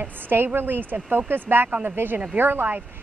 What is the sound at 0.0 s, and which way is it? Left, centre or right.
Speech, right.